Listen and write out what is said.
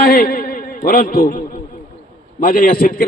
आहे, परंतु माझ्या या शेतकरी.